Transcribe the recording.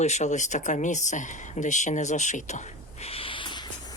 Лишилось таке місце, де ще не зашито.